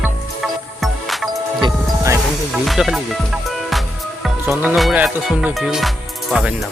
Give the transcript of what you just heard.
দেখুন, আর এখানকার ভিউটা খালি দেখুন, চন্দননগরে এত সুন্দর ভিউ পাবেন না।